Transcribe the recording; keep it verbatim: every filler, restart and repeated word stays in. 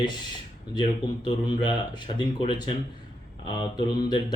দেশ যেরকম তরুণরা স্বাধীন করেছেন, তরুণদের।